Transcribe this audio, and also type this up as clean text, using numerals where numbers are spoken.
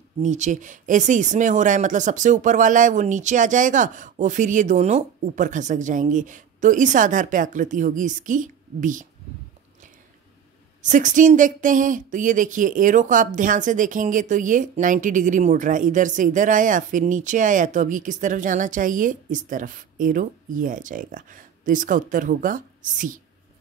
नीचे। ऐसे इसमें हो रहा है, मतलब सबसे ऊपर वाला है वो नीचे आ जाएगा और फिर ये दोनों ऊपर खसक जाएंगे। तो इस आधार पे आकृति होगी इसकी बी। 16 देखते हैं तो ये देखिए एरो को आप ध्यान से देखेंगे तो ये 90 डिग्री मुड़ रहा है, इधर से इधर आया फिर नीचे आया, तो अब ये किस तरफ जाना चाहिए, इस तरफ एरो ये आ जाएगा। तो इसका उत्तर होगा सी।